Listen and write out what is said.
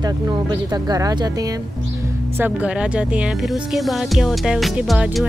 तक, 9 बजे तक घर आ जाते हैं, सब घर आ जाते हैं। फिर उसके बाद क्या होता है, उसके बाद जो